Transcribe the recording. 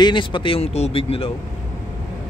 Linis pati yung tubig nila oh.